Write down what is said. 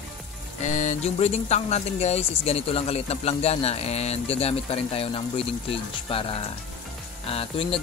And yung breeding tank natin guys is ganito lang kaliit na planggana, and gagamit pa rin tayo ng breeding cage para tuwing